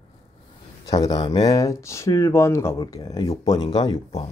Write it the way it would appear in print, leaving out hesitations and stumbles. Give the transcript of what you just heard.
자, 그 다음에 7번 가볼게. 6번인가? 6번.